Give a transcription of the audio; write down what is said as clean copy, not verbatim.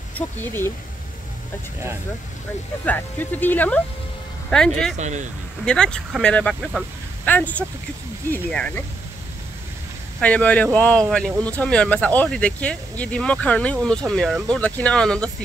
Çok iyi değil açıkçası. Yani. Hani güzel, kötü değil ama bence Efsane de değil. Neden ki kameraya bakmıyorsam bence çok da kötü değil yani. Hani böyle wow, hani unutamıyorum. Mesela Ohri'deki yediğim makarnayı unutamıyorum. Buradakini anında.